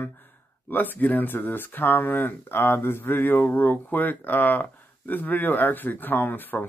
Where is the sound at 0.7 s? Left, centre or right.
Left.